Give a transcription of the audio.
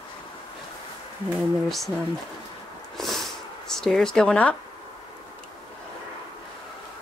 And there's some stairs going up.